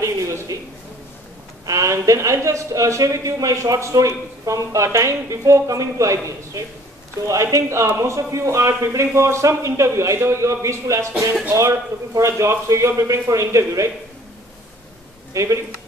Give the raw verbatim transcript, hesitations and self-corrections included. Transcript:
University. And then I'll just uh, share with you my short story from uh, time before coming to I B S, right? So I think uh, most of you are preparing for some interview, either you're a B school aspirant or looking for a job, so you're preparing for an interview, right? Anybody?